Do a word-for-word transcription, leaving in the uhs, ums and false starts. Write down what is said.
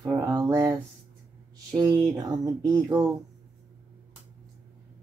For our last shade on the Beagle.